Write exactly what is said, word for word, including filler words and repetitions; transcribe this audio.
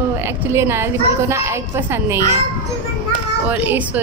Actually Anaya जिमल को ना egg पसंद नहीं है और इस।